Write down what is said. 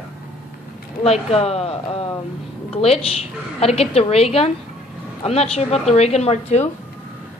Like a glitch, how to get the ray gun. I'm not sure about the ray gun Mark II.